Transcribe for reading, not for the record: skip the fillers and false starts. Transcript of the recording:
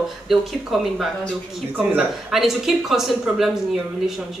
They'll keep coming back. They'll keep coming back, and it will keep causing problems in your relationship.